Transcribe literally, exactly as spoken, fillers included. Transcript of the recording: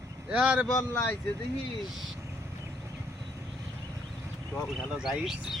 আরে বল আইছে দেখি। তো হ্যালো গাইস।